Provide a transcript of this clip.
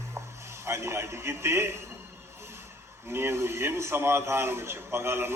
అని అడిగితే నేను ఏమి సమాధానం చెప్పగలను?